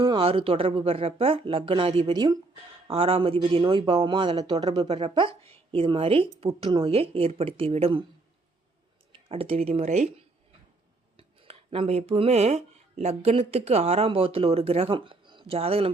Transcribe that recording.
6 தொடர்பு பெறப்ப லக்னாதிபதியும் ஆறாம் அதிபதி நோய் பாவமாக அதில் தொடர்பு பெறப்ப இது மாதிரி புற்றுநோயை ஏற்படுத்திவிடும். அடுத்த விதிமுறை, நம்ம எப்பவுமே லக்னத்துக்கு ஆறாம் பாவத்தில் ஒரு கிரகம் ஜாதகம்.